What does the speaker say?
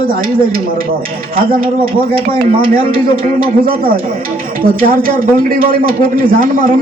તો આવી જાય મારા બાપ. હાજા નરવા ભોગ આપ્યા, માં મેલડી જો કુળમાં પૂજાતા હોય તો ચાર ચાર બંગડી વાળીમાં કોકની જાનમાં.